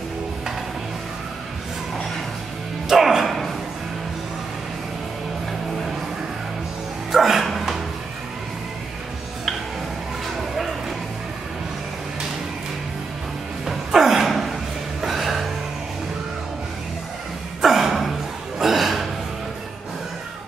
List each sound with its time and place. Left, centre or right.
2.9 s music: centre
7.1 s dog: centre
10.2 s a sound: centre
13.7 s dog: centre
15.0 s music: centre
17.6 s a sound: centre